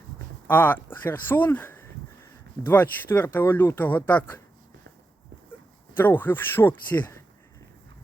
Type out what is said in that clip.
А Херсон 24 лютого так трохи в шоці.